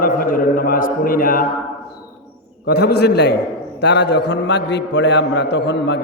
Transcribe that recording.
ফজরের নামাজ পড়ি না। কথা বুঝেন নাই? তারা যখন মাগরিব পড়ে আমরা তখন।